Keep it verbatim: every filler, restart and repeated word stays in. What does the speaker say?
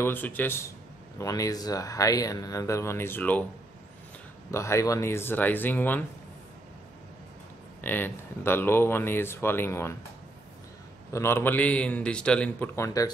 Level switches, one is high and another one is low. The high one is rising one and the low one is falling one. So normally in digital input contacts.